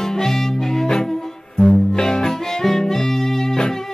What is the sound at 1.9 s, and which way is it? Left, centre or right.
Music, centre.